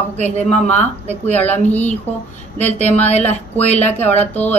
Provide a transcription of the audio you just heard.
Que es de mamá, de cuidar a mis hijos, del tema de la escuela, que ahora todo.